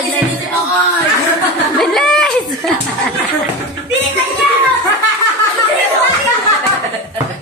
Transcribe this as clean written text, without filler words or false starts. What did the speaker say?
Bilis! Bilisan niyo!